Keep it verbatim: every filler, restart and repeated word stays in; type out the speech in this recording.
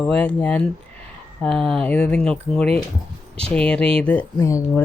അപ്പോൾ ഞാൻ ഇത് നിങ്ങൾക്കും കൂടി ഷെയർ ചെയ്ത് നിങ്ങൾക്കും കൂടി.